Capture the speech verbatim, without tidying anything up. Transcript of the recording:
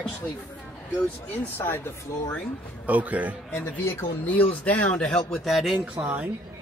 Actually goes inside the flooring. Okay. And the vehicle kneels down to help with that incline.